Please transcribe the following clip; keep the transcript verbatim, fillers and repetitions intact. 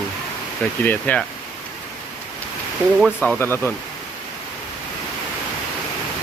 เกิดกิเลสแท้ โอ้ยเสาแต่ละต้น